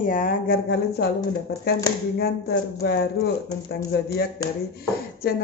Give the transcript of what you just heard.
Ya, agar kalian selalu mendapatkan readingan terbaru tentang zodiak dari channel.